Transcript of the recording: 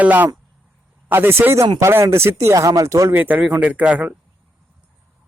எல்லாம் அதை செய்தும் பலன் என்று சித்தியாகாமல் தோல்வியை தழுவிக் கொண்டிருக்கிறார்கள்.